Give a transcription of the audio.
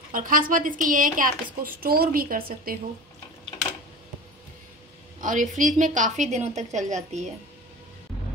और ख़ास बात इसकी ये है कि आप इसको स्टोर भी कर सकते हो और ये फ्रिज में काफ़ी दिनों तक चल जाती है।